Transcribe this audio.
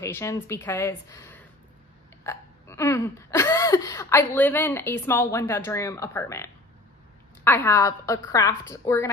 Because I live in a small one-bedroom apartment. I have a craft